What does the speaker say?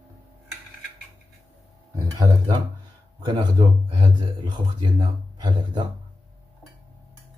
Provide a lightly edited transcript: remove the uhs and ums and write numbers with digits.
يعني بحال هكذا. وكناخذوا هاد الخوخ ديالنا بحال هكذا.